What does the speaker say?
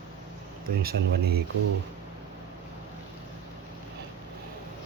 Ito yung San Juanico.